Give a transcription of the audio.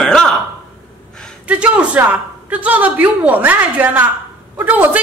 门了。这就是啊，这做的比我们还绝呢。我最。